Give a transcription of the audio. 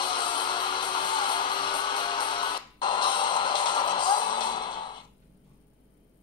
(no speech)